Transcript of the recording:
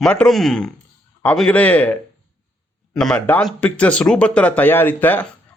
மற்றும் அவங்களே நம்ம டான் பிக்சர்ஸ் ரூபத்தில் தயாரித்த.